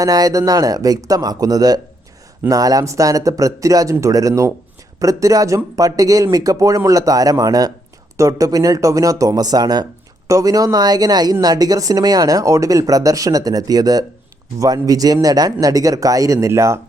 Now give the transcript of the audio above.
ആയതെന്നാണ് വ്യക്തമാക്കുന്നത്. നാലാം സ്ഥാനത്ത് പൃഥ്വിരാജും തുടരുന്നു. പൃഥ്വിരാജും പട്ടികയിൽ മിക്കപ്പോഴുമുള്ള താരമാണ്. തൊട്ടുപിന്നിൽ ടൊവിനോ തോമസാണ്. ടൊവിനോ നായകനായി നടികർ സിനിമയാണ് ഒടുവിൽ പ്രദർശനത്തിനെത്തിയത്. വൻ വിജയം നേടാൻ നടികർക്കായിരുന്നില്ല.